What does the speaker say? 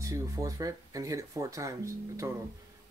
to 4th fret and hit it 4 times total.